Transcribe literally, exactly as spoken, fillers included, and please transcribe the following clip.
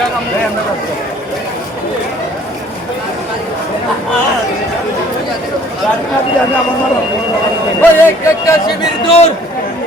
ওই এক একটা শিবির দূর।